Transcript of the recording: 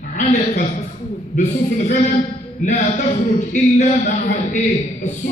علقت بصوف الغنم لا تخرج إلا مع الإيه؟ الصوف.